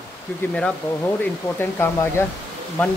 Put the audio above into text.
क्योंकि मेरा बहुत इंपॉर्टेंट काम आ गया।